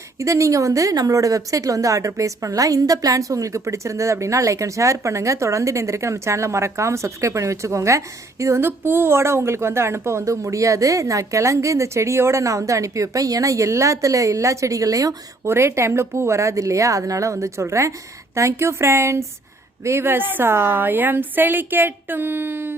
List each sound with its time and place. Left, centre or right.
0.2 s a woman's voice: right
15.4 s a woman's voice: right